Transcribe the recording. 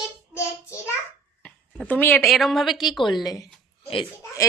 তুমি এটা এরম ভাবে কি করলে? এই।